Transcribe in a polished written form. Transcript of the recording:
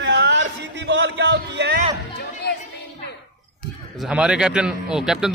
यार सीधी बॉल क्या होती है? हमारे कैप्टन, ओ कैप्टन।